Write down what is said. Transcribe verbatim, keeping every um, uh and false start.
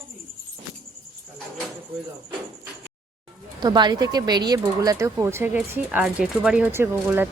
তো বাড়ি থেকে বেরিয়ে বগুলাতেও পৌঁছে গেছি, আর জেঠু বাড়ি হচ্ছে বগুলাতে।